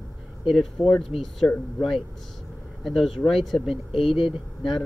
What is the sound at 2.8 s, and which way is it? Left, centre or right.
Speech, centre.